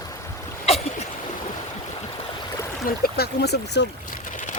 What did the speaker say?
Muntik na ako masubsob.